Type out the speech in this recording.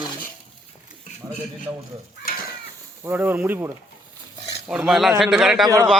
ஒரு முடி போடு. போடுமா, எல்லாம் செட்டு கரெக்டாக போடுப்பா.